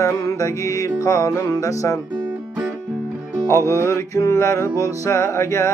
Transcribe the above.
Tanamdagi qonimdasan. Og'ir kunlar bo'lsa agar.